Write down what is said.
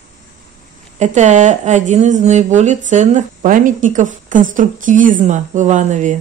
Это один из наиболее ценных памятников конструктивизма в Иванове.